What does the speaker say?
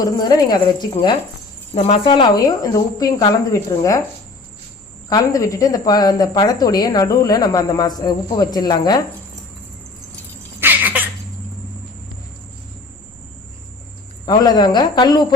இருந்ததுன்னா நீங்கள் அதை வச்சுக்கோங்க. இந்த மசாலாவையும் இந்த உப்பையும் கலந்து விட்டுருங்க. கலந்து விட்டுட்டு இந்த பழத்தோடைய நடுவில் நம்ம அந்த உப்பு வச்சிடலாங்க. அவ்வளோதாங்க. கல் உப்பு.